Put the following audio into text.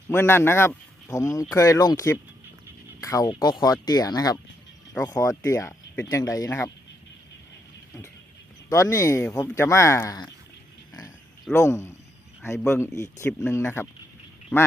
เมื่อนั้นนะครับ ผมเคยลงคลิป เขาก็คอเตี้ยนะครับ ก็คอเตี้ยเป็นจังใดนะครับ ตอนนี้ผมจะมา ลงให้เบิ่งอีกคลิปหนึ่งนะครับ มา